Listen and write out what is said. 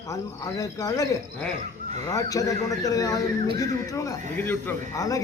அழகுக்கு அழகு ராட்சத குணத்தில் மிகுதி விட்டுருவாங்க. மிகுதி விட்டுருவாங்க. அழகு.